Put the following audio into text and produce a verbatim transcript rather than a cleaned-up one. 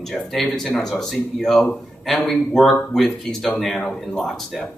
Jeff Davidson as our C E O, and we work with Keystone Nano in lockstep.